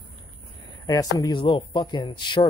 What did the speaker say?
I got some of these little fucking sharp